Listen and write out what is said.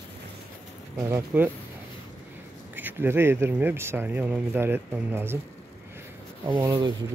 Meraklı küçüklere yedirmiyor. Bir saniye, ona müdahale etmem lazım. Ama ona da üzülüyorum.